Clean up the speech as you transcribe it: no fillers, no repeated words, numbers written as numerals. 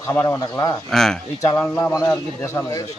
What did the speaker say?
খামারে অনেকলা। হ্যাঁ। এই চালানলা মানে আর কি দেশাল।